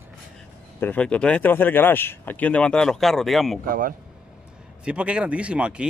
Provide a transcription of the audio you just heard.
Perfecto, entonces este va a ser el garage, aquí donde van a entrar los carros, digamos. Cabal. Sí, porque es grandísimo aquí.